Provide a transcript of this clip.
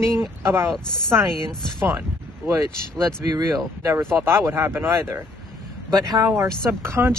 About science fun, which, let's be real, never thought that would happen either. But how our subconscious